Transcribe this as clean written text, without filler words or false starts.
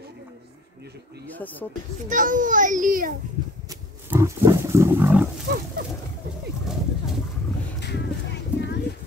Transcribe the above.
Сосуд. Второй лев.